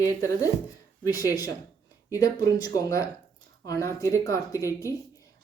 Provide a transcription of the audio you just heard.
ஏற்றுறது விசேஷம். இதை புரிஞ்சுக்கோங்க. ஆனால் திருக்கார்த்திகைக்கு